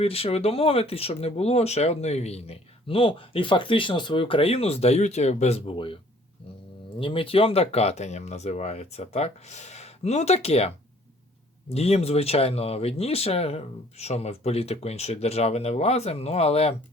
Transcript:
Вирішили домовитись, щоб не було ще одної війни. Ну, і фактично свою країну здають без бою. Не мытьём да катаньем називається, так? Ну, таке. Їм, звичайно, видніше, що ми в політику іншої держави не влазимо, ну, але.